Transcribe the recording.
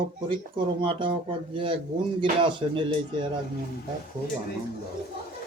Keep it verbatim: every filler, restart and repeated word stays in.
পরিক্রমাটাও যে গুণগিলা শুনিলে কি এরা মনটা খুব আনন্দ হয়।